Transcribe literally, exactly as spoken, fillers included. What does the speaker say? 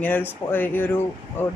ഇങ്ങനെ ഒരു ഈ ഒരു.